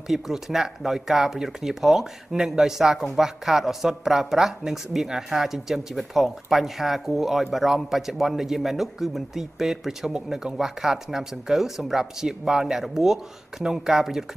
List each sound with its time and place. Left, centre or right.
0.1 s speech: centre